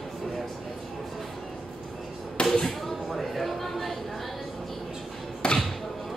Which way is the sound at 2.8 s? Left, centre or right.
Centre.